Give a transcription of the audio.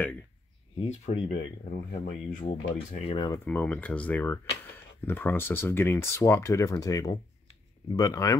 He's pretty big. I don't have my usual buddies hanging out at the moment because they were in the process of getting swapped to a different table. But I'm